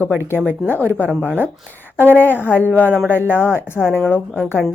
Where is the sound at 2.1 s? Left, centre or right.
Left.